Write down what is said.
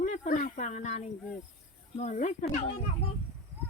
Panangpangan nanin di. Mulai.